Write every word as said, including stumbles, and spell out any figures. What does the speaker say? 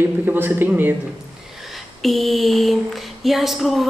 Porque você tem medo. I ja spróbowałam.